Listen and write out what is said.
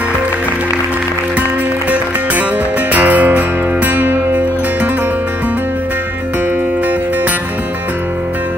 (no speech)